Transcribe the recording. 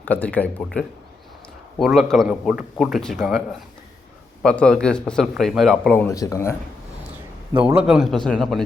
கத்திரிக்காய் போட்டு உருளைக்கிழங்கு போட்டு கூட்டு வச்சுருக்காங்க. பத்தாவதுக்கு ஸ்பெஷல் ஃப்ரை மாதிரி அப்பளம் ஒன்று வச்சுருக்காங்க. இந்த உருளைக்கிழங்கு ஸ்பெஷல் என்ன பண்ணி.